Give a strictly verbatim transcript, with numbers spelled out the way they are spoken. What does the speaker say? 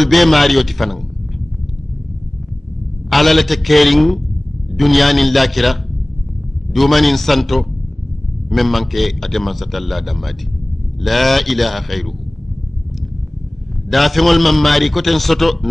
Be mario ti fanan ala le te keriŋ duniya niŋ lakira duuma niŋ santo meŋ manke ate mansatalla dammati. La ilaha khayruhu. Daafeŋol maŋ maari koteŋ soto.